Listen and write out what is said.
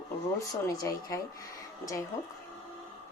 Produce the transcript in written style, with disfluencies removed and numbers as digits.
rules onujai khai. Jai hok.